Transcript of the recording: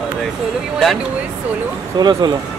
Right. Solo you want to do is solo? Solo, solo.